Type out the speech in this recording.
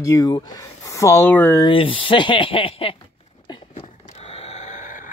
You followers.